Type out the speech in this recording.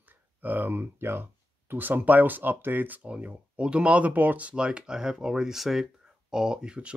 do some BIOS updates on your older motherboards, like I have already said, or if you